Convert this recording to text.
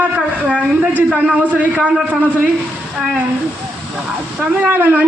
இந்திரஜித் அண்ணாவும் சரி, காங்கிரஸ் அண்ணாவும் சரி, தமிழ்நாடு.